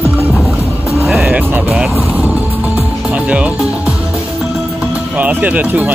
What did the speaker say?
Hey, that's not bad. Hundo. Well, let's get to 200.